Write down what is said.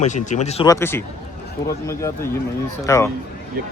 म्हशींची म्हणजे सुरुवात कशी? सुरुवात म्हणजे आता ही म्हैस हो. एक.